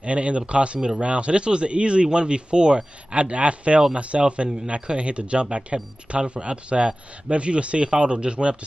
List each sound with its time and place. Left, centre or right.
0.0 s speech: right
0.7 s speech: centre
1.0 s speech: right
3.2 s speech: right
4.1 s speech: right
4.6 s speech: right